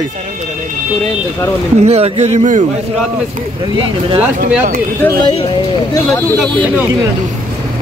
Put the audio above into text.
तू रहने दे सारो नहीं। मैं आगे जी मैं रात में लास्ट में आती।